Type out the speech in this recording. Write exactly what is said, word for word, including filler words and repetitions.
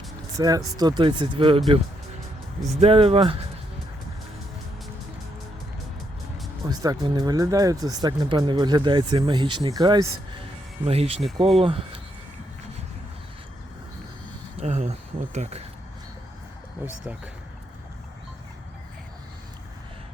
Це сто тридцять виробів з дерева. Ось так вони виглядають. Ось так, напевно, виглядає цей магічний крайс, магічне коло. Ага, отак. Ось так.